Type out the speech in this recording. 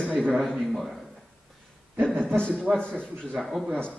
Najwyraźniej moralne. Ta sytuacja służy za obraz.